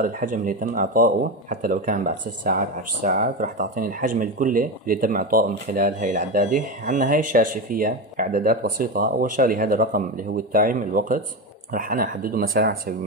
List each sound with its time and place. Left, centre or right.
0.0 s speech: right